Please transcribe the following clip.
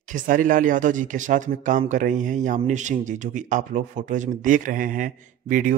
खेसारी लाल यादव जी के साथ में काम कर रही हैं यामिनी सिंह जी, जो कि आप लोग फोटोज में देख रहे हैं, वीडियो।